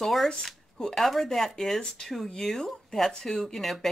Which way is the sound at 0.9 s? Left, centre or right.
Centre.